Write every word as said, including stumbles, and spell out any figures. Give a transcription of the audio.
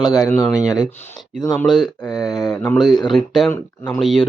കാര്യം എന്ന് പറഞ്ഞു കഴിഞ്ഞാൽ, ഇത് നമ്മൾ നമ്മൾ റിട്ടേൺ നമ്മൾ ഈ ഒരു.